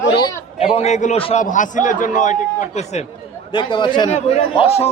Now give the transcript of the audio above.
গরু এবং এগুলো সব হাসিলের জন্য ওয়েটিং করতেছে। দেখতে পাচ্ছেন অসংখ্য।